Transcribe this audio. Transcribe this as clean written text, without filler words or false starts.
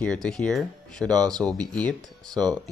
Here to here should also be 8. So